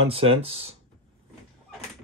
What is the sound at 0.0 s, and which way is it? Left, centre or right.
Speech, right.